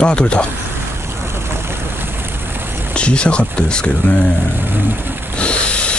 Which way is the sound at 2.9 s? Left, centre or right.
Left.